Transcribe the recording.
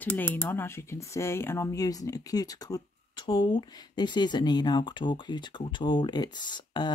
To lean on, as you can see, and I'm using a cuticle tool. This is an Enailcouture cuticle tool. It's